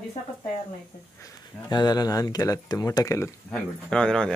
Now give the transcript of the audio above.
यादला लहान केलं ते मोठं केलं. राहू दे, राहू दे.